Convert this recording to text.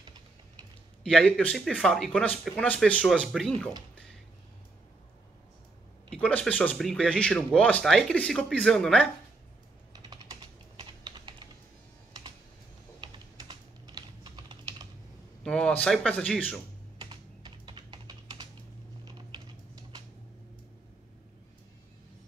E aí eu sempre falo, e quando as pessoas brincam, e a gente não gosta, aí que eles ficam pisando, né? Nossa, saiu por causa disso.